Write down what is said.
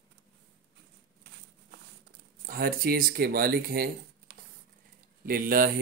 हर चीज़ के मालिक हैं। लिल्लाहि।